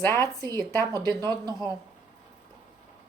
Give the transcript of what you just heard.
Там один одного.